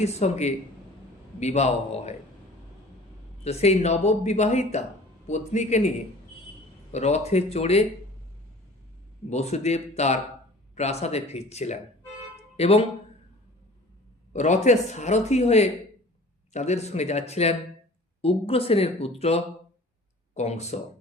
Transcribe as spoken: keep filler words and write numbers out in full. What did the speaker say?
সঙ্গে বিবাহ হয়। তো সেই নববিবাহিতা পত্নীকে নিয়ে রথে চড়ে বসুদেব তার প্রাসাদে ফিরছিলেন এবং রথের সারথি হয়ে তাদের সঙ্গে যাচ্ছিলেন উগ্রসেনের পুত্র কংস।